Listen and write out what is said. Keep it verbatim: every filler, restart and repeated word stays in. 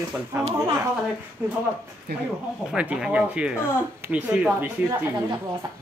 คน เขา ซ้ำเยอะ มาเขาอะไรคือเขาแบบเขาอยู่ห้องผม ไม่จริงนะอย่างชื่อ มีชื่อมีชื่อจีน อาจารย์รู้จักรอสัก